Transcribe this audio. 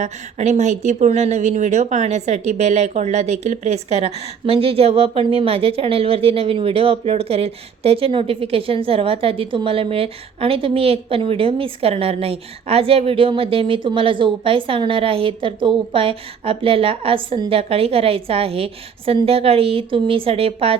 आणि माहितीपूर्ण नवीन व्हिडिओ पाहण्यासाठी बेल आयकॉनला देखील प्रेस करा. म्हणजे जेव्हा पण मी माझ्या चॅनलवरती नवीन व्हिडिओ अपलोड करेल त्याचे नोटिफिकेशन सर्वात आधी तुम्हाला मिळेल आणि तुम्ही एक पण व्हिडिओ मिस करणार नाही. आज या व्हिडिओमध्ये मी तुम्हाला जो उपाय सांगणार आहे तर तो उपाय आपल्याला आज संध्याकाळी करायचा आहे. संध्याकाळी तुम्ही 5:30.